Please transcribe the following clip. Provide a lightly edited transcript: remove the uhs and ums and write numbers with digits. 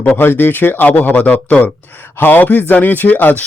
পূর্বাভাস দিয়েছে আবহাওয়া দপ্তর। হাওয়া অফিস জানিয়েছে, আজ